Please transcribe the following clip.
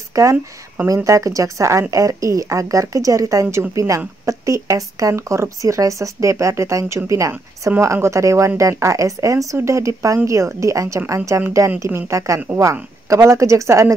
Meminta Kejaksaan RI agar Kejari Tanjung Pinang peti eskan korupsi reses DPRD Tanjung Pinang. Semua anggota dewan dan ASN sudah dipanggil, diancam-ancam dan dimintakan uang. Kepala Kejaksaan